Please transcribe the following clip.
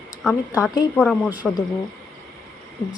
আমি তাকেই পরামর্শ দেবো।